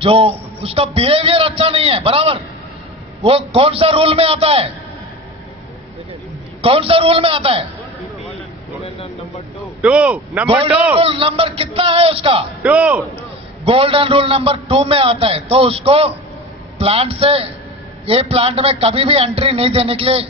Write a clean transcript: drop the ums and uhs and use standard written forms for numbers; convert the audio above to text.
जो उसका बिहेवियर अच्छा नहीं है, बराबर, वो कौन सा रूल में आता है? कौन सा रूल में आता है? 2, number 2। Golden rule number कितना है उसका? 2। Golden rule number 2 में आता है। तो उसको प्लांट से, ये प्लांट में कभी भी एंट्री नहीं देने के लिए।